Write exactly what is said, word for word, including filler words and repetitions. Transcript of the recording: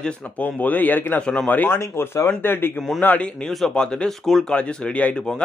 போகும்போது ஏற்கனவே சொன்ன மாதிரி மார்னிங் ஒரு செவன் தேர்ட்டிக்கு முன்னாடி நியூஸை பார்த்துட்டு school colleges ready ஆகிட்டு போங்க.